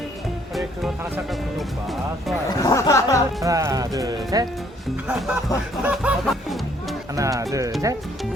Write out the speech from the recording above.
브레이크로 다 같이 할까요? 구독과 좋아요. 하나, 둘, 셋. 하나, 둘, 셋.